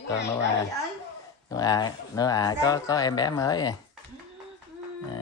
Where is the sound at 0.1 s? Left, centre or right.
Left.